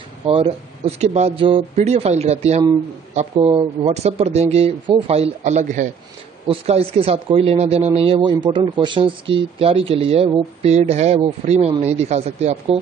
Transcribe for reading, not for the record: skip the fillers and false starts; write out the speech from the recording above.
और उसके बाद जो PDF file रहती है हम आपको व्हाट्सएप पर देंगे, वो फाइल अलग है, उसका इसके साथ कोई लेना देना नहीं है। वो इम्पोर्टेंट क्वेश्चंस की तैयारी के लिए है, वो पेड है, वो फ्री में हम नहीं दिखा सकते आपको।